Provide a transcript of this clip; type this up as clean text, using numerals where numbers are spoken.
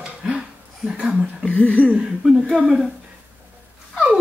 Una cámara. Una cámara.